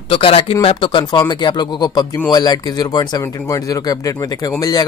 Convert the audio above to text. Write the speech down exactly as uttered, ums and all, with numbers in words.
तो कराकिन मैप तो कंफर्म है कि आप लोगों को PUBG mobile light के zero point seventeen point zero के अपडेट में देखने को मिल जाएगा।